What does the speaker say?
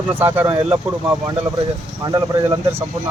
సహకారం ఎల్లప్పుడూ మా మండల ప్రజలందరూ సంపూర్ణ.